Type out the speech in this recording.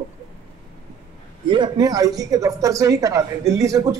ये अपने आईजी के दफ्तर से ही करा लें, दिल्ली से कुछ।